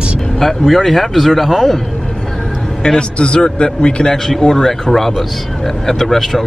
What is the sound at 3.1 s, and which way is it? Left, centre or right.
A man's voice, left.